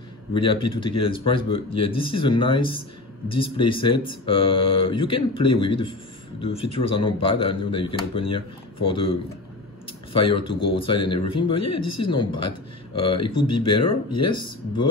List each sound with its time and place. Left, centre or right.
0.3 s speech: centre
10.3 s speech: left
10.7 s speech: centre
13.3 s speech: left
13.7 s speech: centre